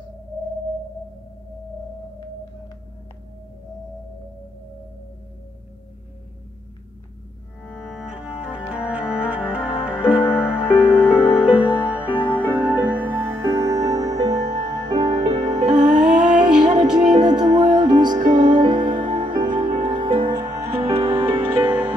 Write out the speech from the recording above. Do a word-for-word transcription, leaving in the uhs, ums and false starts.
I had a dream that the world was calling.